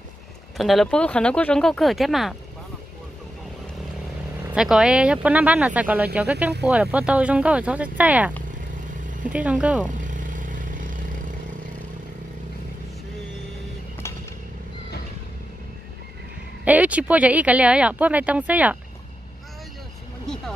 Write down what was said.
Thằng này là bố khả năng có giống câu cờ thế mà. Tại có ấy, bố năm bán là tại có lời cho cái bùa là bố tao giống câu số sẽ chạy à. Thế giống câu. Ê, chỉ bố cho ít cái liều vậy, bố mày tông xe vậy.